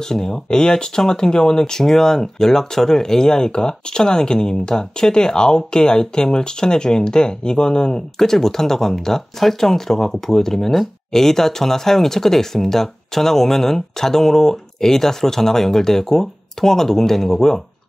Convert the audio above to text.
지네요. AI 추천 같은 경우는 중요한 연락처를 AI가 추천하는 기능입니다. 최대 9개의 아이템을 추천해 주는데 이거는 끄질 못한다고 합니다. 설정 들어가고 보여드리면은 ADOT 전화 사용이 체크되어 있습니다. 전화가 오면은 자동으로 ADOT으로 전화가 연결되고 통화가 녹음되는 거고요.